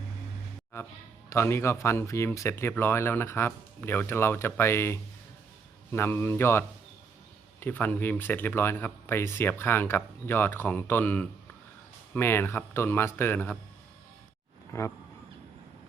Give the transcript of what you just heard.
ครับ ตอนนี้ก็ฟันฟิล์มเสร็จเรียบร้อยแล้วนะครับ เดี๋ยวเราจะไป นำยอด ที่ฟันฟิล์มเสร็จเรียบร้อยนะครับ ไปเสียบข้างกับยอดของต้น แม่นะครับ ต้น master นะครับ ครับ